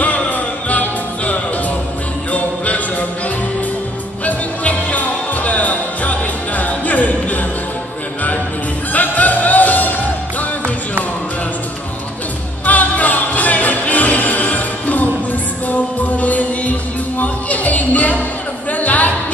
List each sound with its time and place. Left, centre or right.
0.0 s music: left
4.2 s music: left
8.9 s music: left
12.6 s music: left
17.2 s a sound: left